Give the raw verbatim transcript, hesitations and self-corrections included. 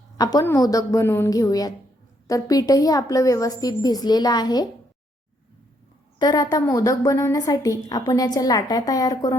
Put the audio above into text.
आपण मोदक बनवून घेऊयात. तर पीठही आपलं व्यवस्थित भिजलेलं आहे. तर आता मोदक बनवण्यासाठी आपण याच्या लाट्या तयार करून.